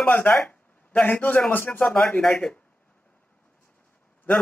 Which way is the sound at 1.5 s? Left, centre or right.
Left.